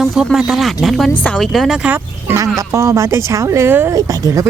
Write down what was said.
น้องพบมาตลาดนัดวันเสาร์อีกแล้วนะครับ นั่งกับพ่อมาแต่เช้าเลย ไปเดี๋ยวเราไป